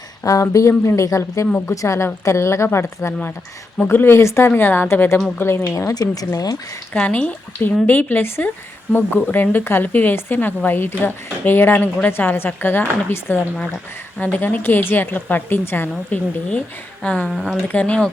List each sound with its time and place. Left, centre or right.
0.4 s speech: left
3.1 s speech: left
5.9 s speech: left
6.9 s speech: centre
16.5 s speech: centre
17.2 s speech: centre
17.7 s speech: centre